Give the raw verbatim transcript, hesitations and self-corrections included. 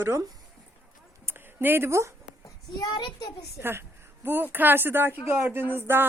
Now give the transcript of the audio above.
Neydi bu? Ziyaret Tepesi. Heh, bu karşıdaki gördüğünüz dağ.